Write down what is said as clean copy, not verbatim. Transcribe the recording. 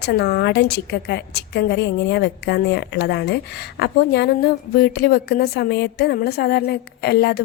നാടൻ ചിക്കൻ കറി എങ്ങനെയാണ് വെക്കുക എന്നുള്ളതാണ്. അപ്പോൾ ഞാനൊന്ന് വീട്ടിൽ വെക്കുന്ന സമയത്ത് നമ്മൾ സാധാരണ എല്ലാ